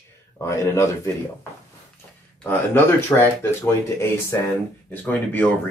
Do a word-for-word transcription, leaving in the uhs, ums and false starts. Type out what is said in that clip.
uh, in another video. Uh, another tract that's going to ascend is going to be over